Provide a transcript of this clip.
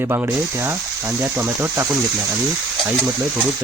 बांगडे त्या कांद्यात टोमॅटो टाकून घेतल्या आणि आईक म्हटलंय थोडं.